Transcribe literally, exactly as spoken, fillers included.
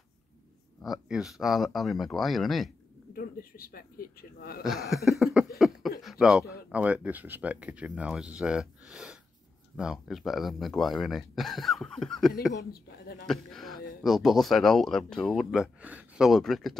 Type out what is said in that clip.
That is Harry Maguire, isn't he? Don't disrespect Kitchen like that. No, I won't disrespect Kitchen now. He's, uh, no, he's better than Maguire, isn't he? Anyone's better than Harry Maguire. They'll both head out, them two, wouldn't they? Throw a brick at